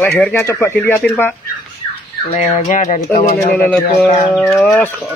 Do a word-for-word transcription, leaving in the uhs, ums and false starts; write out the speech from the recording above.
Lehernya coba dilihatin, Pak. Lehernya dari bawahnya udah kelihatan. Bos, kok.